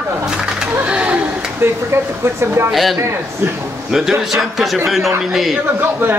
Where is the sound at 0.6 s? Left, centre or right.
Centre.